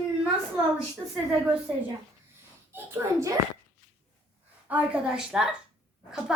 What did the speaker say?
Nasıl alıştı size göstereceğim. İlk önce arkadaşlar kapı.